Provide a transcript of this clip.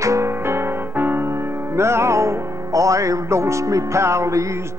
Now I've lost me pallies.